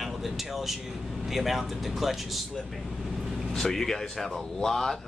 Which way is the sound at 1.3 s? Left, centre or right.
Centre.